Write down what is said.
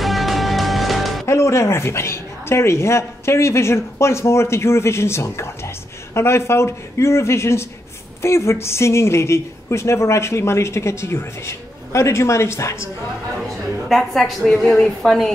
Hello there, everybody. Terry here, Terryvision, once more at the Eurovision Song Contest. And I found Eurovision's favourite singing lady who's never actually managed to get to Eurovision. How did you manage that? That's actually a really funny